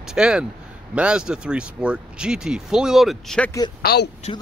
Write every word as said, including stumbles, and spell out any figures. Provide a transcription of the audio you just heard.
ten Mazda three Sport G T, fully loaded. Check it out.